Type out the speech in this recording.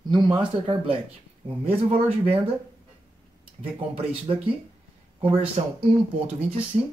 No Mastercard Black, o mesmo valor de venda, comprei isso daqui, conversão 1,25.